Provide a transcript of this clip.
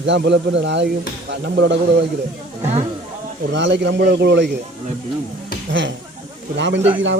இதான் போல நாளைக்கு நம்மளோட கூட உழைக்குது. ஒரு நாளைக்கு நம்மளோட கூட உழைக்குது. இப்போ நாம் இன்றைக்கு நாம்.